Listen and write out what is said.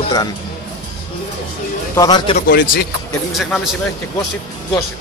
Τώρα θα έρθει και το κορίτσι, γιατί μην ξεχνάμε σήμερα έχει και gossip, gossip.